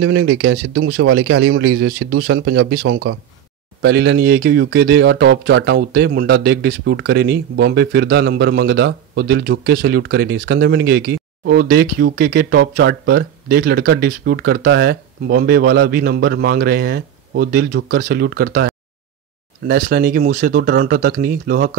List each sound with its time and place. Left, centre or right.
0.0 s speech: right
19.7 s speech: right